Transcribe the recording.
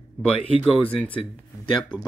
But he goes into depth.